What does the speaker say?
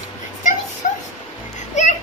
Sorry, sorry. We're